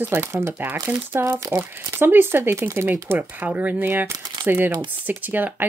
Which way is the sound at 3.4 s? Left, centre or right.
Right.